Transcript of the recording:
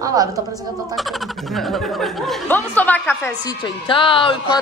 Ah lá, tá parecendo que ela tá atacando. Vamos tomar cafezito então, enquanto